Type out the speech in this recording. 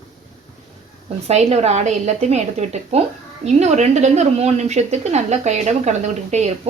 அந்த சைடில் ஒரு ஆடை எல்லாத்தையுமே எடுத்து விட்டுப்போம். இன்னும் ஒரு 2லேருந்து ஒரு 3 நிமிஷத்துக்கு நல்லா கையிடாமல் கலந்து விட்டுக்கிட்டே இருப்போம்.